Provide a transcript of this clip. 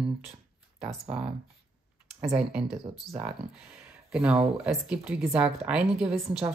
Und das war sein Ende sozusagen. Genau, es gibt, wie gesagt, einige Wissenschaftler,